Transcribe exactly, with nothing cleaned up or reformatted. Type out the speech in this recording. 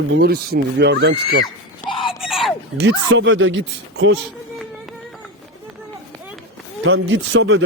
Buluruz şimdi, bir yerden çıkar. Git sobede git. Koş. Tam git sobede.